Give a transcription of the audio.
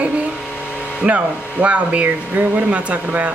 Maybe? No, wild berries. Girl, what am I talking about?